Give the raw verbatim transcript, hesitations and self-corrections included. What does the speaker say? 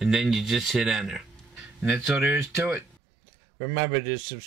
And then you just hit enter. And that's all there is to it. Remember to subscribe.